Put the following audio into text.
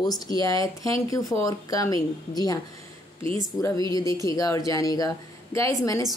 Post किया है, thank you for coming. जी हाँ, प्लीज़ पूरा वीडियो देखिएगा और जानिएगा। गाइस, मैंने।